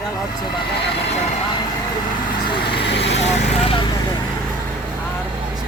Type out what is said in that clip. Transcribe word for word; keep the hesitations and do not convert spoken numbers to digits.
হচ্ছে বা দেখা যাচ্ছে, মানুষের কিছু প্রাধান্য দেয়। আর।